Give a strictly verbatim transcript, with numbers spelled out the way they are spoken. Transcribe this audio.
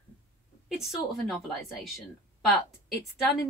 It's sort of a novelisation, but it's done in